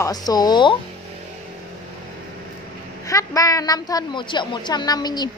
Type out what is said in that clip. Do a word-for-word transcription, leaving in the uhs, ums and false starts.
Số H ba năm thân một triệu một trăm năm mươi nghìn.